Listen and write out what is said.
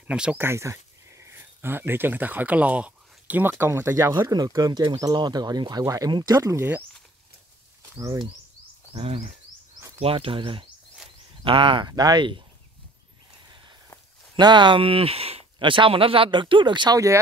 5-6 cây thôi. Đó, để cho người ta khỏi có lo. Chứ mất công người ta giao hết cái nồi cơm cho em, người ta lo, người ta gọi điện thoại hoài em muốn chết luôn vậy á. Rồi. Quá trời rồi. À đây. Nó sao mà nó ra đợt trước đợt sau vậy?